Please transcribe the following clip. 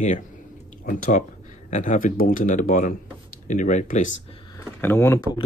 Here on top and have it bolting at the bottom in the right place. I don't want to poke.